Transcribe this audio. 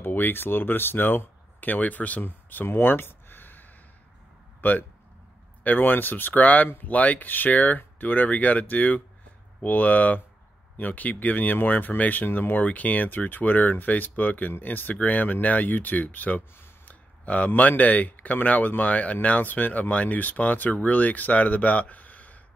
Couple weeks, a little bit of snow. Can't wait for some warmth. But everyone subscribe, like, share, do whatever you got to do. We'll keep giving you more information the more we can through Twitter and Facebook and Instagram and now YouTube. So Monday, coming out with my announcement of my new sponsor. Really excited about.